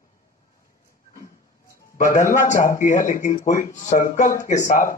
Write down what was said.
बदलना चाहती है, लेकिन कोई संकल्प के साथ।